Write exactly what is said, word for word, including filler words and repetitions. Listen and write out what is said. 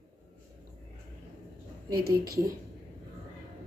ये देखिए।